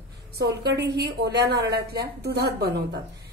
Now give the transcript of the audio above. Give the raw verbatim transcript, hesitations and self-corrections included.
सोलकढी ही ओल्या नारळातल्या दुधात बनवतात.